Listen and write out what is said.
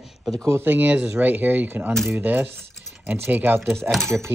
But the cool thing is right here, you can undo this and take out this extra piece.